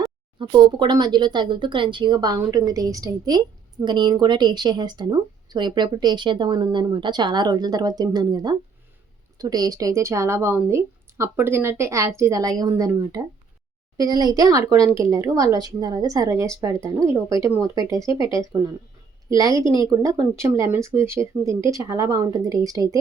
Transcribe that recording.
ఆ పోపు కూడా మధ్యలో తగులుతూ క్రంచీగా బాగుంటుంది టేస్ట్ అయితే. ఇంకా నేను కూడా టేస్ట్ చేసేస్తాను. సో ఎప్పుడెప్పుడు టేస్ట్ చేద్దామని ఉందనమాట, చాలా రోజుల తర్వాత తింటున్నాను కదా. సో టేస్ట్ అయితే చాలా బాగుంది. అప్పుడు తిన్నట్టే యాజ్ ఇది అలాగే ఉందనమాట. పిల్లలు అయితే ఆడుకోవడానికి వెళ్ళారు. వాళ్ళు వచ్చిన తర్వాత సర్వ్ చేసి పెడతాను. ఈ లోపు అయితే మూత పెట్టేసుకున్నాను. ఇలాగే తినేయకుండా కొంచెం లెమన్ స్క్వీజ్ చేసుకుని తింటే చాలా బాగుంటుంది టేస్ట్ అయితే.